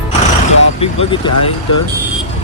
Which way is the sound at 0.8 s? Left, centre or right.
Centre.